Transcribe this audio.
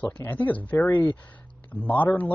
Looking. I think it's very modern.